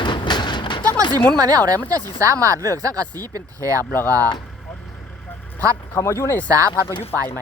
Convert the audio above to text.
จักมันสิหมุนมาแนวใด มันจั่งสิสามารถเลิกสังกะสีเป็นแถบแล้วก็พัดเข้ามาอยู่ในสา พัดมาอยู่ปลายไม้